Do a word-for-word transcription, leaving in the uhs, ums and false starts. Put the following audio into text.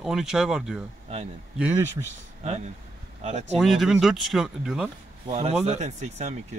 on iki ay var diyor. Aynen. Yenileşmiş. Ha? Aynen. Araç on yedi bin dört yüz kilometre diyor lan. Bu araç Normalde- zaten seksen bin.